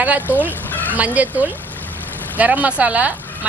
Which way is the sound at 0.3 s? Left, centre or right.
Right.